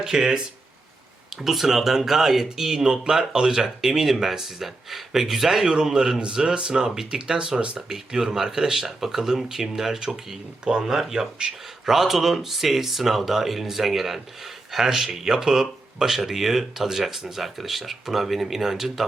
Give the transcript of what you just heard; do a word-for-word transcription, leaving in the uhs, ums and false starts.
Herkes bu sınavdan gayet iyi notlar alacak. Eminim ben sizden. Ve güzel yorumlarınızı sınav bittikten sonrasında bekliyorum arkadaşlar. Bakalım kimler çok iyi puanlar yapmış. Rahat olun, siz sınavda elinizden gelen her şeyi yapıp başarıyı tadacaksınız arkadaşlar. Buna benim inancım tam.